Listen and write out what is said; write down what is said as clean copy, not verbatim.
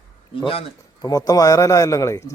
ഇപ്പൊ മൊത്തം വൈറലായല്ലോ നിങ്ങളെ.